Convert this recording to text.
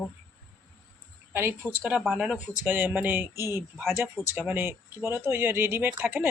আর এই ফুচকাটা বানানো ফুচকা, মানে ভাজা ফুচকা, মানে কি বলতো, ওই যে রেডিমেড থাকে না।